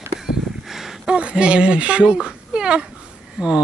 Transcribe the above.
Wacht even. Shock. Ja. Oh.